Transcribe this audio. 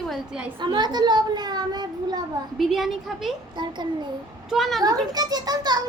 বলছি আইসক্রিম। আমার তো লোভ নেই, আমার ভুলাবা। বিরিয়ানি খাবি? দরকার নেই। চ না দুটো। তখনকার যেতাম তো।